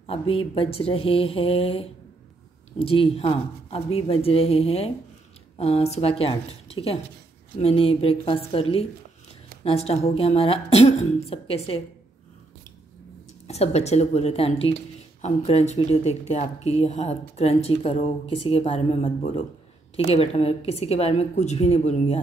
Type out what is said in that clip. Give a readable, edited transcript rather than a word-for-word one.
अभी बज रहे हैं, जी हाँ, अभी बज रहे हैं सुबह के 8। ठीक है, मैंने ब्रेकफास्ट कर ली, नाश्ता हो गया हमारा। सब कैसे, सब बच्चे लोग बोल रहे थे आंटी हम क्रंच वीडियो देखते हैं आपकी, आप क्रंची करो, किसी के बारे में मत बोलो। ठीक है बेटा, मैं किसी के बारे में कुछ भी नहीं बोलूँगी।